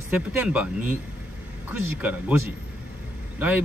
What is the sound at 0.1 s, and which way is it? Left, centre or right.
Speech, centre.